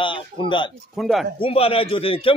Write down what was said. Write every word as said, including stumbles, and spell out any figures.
Kundani. Kundani. Kumba na joten.